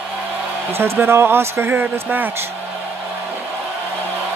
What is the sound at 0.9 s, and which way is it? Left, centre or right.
Speech, right.